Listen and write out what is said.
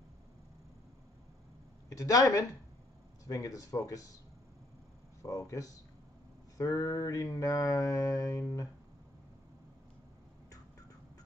It's a diamond. See if I can get this focus. Focus. 39.